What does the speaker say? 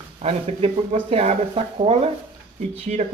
A não ser que depois você abre essa cola e tira.